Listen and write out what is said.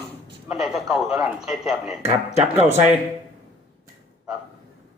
มันได้แต่เก่าเท่านั้นใช้แต้มนี่ ครับจับเก้าใส่ ครับ